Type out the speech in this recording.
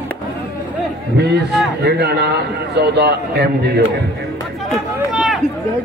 20 Hindana 14 MDO।